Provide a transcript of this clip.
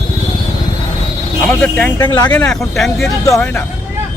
আমাদের tank tank লাগে না, এখন ট্যাঙ্ক দিয়ে যুদ্ধ হয় না।